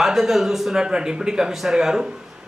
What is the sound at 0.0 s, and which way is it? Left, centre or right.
Speech, centre.